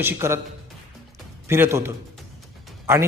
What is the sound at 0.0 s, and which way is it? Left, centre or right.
Speech, centre.